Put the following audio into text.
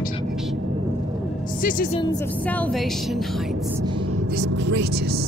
Citizens of Salvation Heights, this greatest